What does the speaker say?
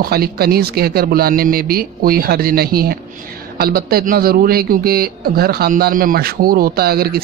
खाली कनीज़ कहकर बुलाने में भी कोई हर्ज नहीं है। अलबत्ता इतना ज़रूर है क्योंकि घर ख़ानदान में मशहूर होता है, अगर किसी।